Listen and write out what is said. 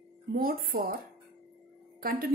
Mode for continuous.